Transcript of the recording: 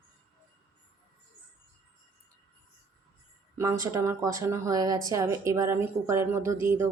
মাংসটা আমার কষানো হয়ে গেছে। এবার আমি কুকারের মধ্যে দিয়ে দেবো।